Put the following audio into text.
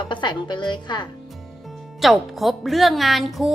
เราก็ใส่ลงไปเลยค่ะ จบครบเรื่องงานครั